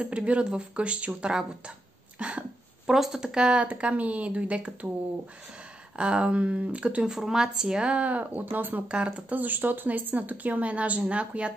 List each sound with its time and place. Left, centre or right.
0.0 s speech: right
2.1 s cough: right
2.9 s speech: centre
5.9 s speech: right
7.1 s speech: centre; by 8.8 s right
8.8 s speech: right
9.3 s speech: right